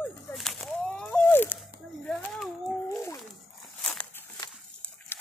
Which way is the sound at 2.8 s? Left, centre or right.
Centre.